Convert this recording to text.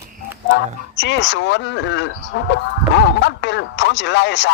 40 มันเป็น ผมสิไล่